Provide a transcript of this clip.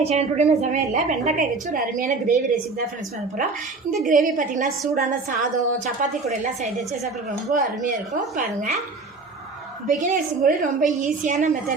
Today சமையலில் வெண்டைக்காய் வச்சு ஒரு அருமையான கிரேவி ரெசிபி தான் ஃப்ரெண்ட்ஸ் பண்ண போகிறோம். இந்த கிரேவி பார்த்திங்கன்னா சூடான சாதம், சப்பாத்தி கூட எல்லாம் சைடு வச்சு சாப்பிட்றது ரொம்ப அருமையாக இருக்கும். பாருங்கள், பிகினர்ஸ் கூட ரொம்ப ஈஸியான மெத்தட்.